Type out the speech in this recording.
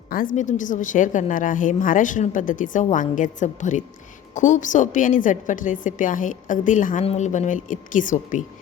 आज मी तुमच्यासोबत शेअर करणार आहे महाराष्ट्रीयन पद्धतीचं वांग्याचं भरीत. खूप सोपी आणि झटपट रेसिपी आहे, अगदी लहान मूल बनवेल इतकी सोपी.